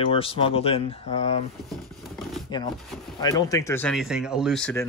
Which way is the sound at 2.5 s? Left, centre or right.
Centre.